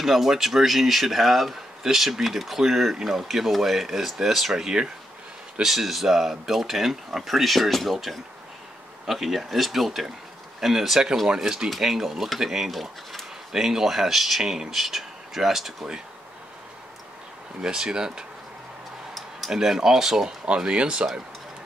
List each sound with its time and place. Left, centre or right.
0.0 s speech: centre
17.6 s speech: centre
19.5 s speech: centre; by 21.1 s right